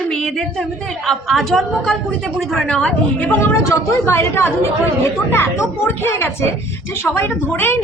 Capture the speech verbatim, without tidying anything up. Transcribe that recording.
মেয়েদের তো এমনিতে আ- আজন্মকাল কুড়িতে বুড়ি ধরে নেওয়া হয় এবং আমরা যতই বাইরেটা আধুনিক হই, ভেতরটা এত পোড় খেয়ে গেছে যে সবাই এটা ধরেই।